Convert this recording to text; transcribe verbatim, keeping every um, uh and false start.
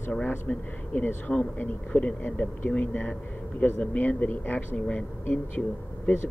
Harassment in his home, and he couldn't end up doing that because the man that he actually ran into physically.